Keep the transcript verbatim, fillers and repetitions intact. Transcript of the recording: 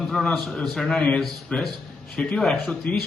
সেনা এক্সপ্রেস সেটিও একশো তিরিশ।